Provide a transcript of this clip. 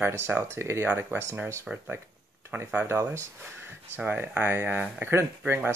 Try to sell to idiotic Westerners for like $25. So I couldn't bring